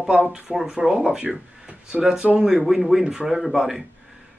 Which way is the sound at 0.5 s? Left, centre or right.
Centre.